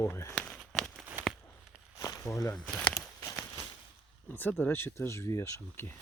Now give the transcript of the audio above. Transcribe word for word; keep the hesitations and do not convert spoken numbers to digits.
Погляньте. Це, до речі, теж вішанки.